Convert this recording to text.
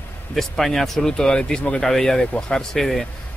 De España absoluto de atletismo que acabe ya de cuajarse, de